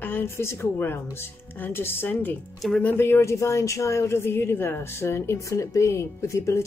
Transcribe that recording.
and physical realms and ascending. And remember, you're a divine child of the universe, an infinite being with the ability